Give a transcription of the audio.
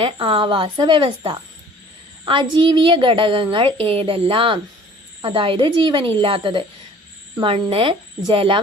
ആവാസ വ്യവസ്ഥ. അജീവീയ ഘടകങ്ങൾ ഏതെല്ലാം? അതായത് ജീവനില്ലാത്തത്. മണ്ണ്, ജലം.